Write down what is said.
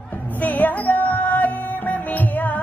เสียดายแม่เมีย